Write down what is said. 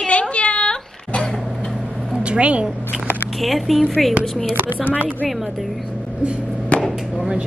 Thank you. Drink. Caffeine free, which means for somebody's grandmother. Orange.